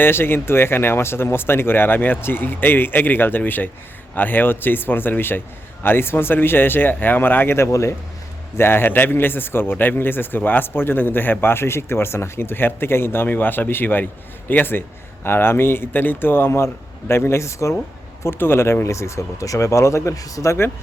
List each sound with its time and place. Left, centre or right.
0.0 s speech: left
8.5 s speech: left
18.2 s speech: left